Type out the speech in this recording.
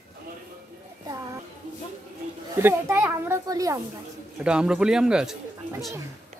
এটাই আম্রপলি আম গাছ। এটা আম্রপলি আম গাছ। আচ্ছা।